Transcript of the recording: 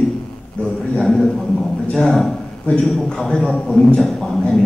โดยพระญาณนิรธรของพระเจ้า เพื่อช่วยพวกเขาให้รอดพ้นจากความแห้ง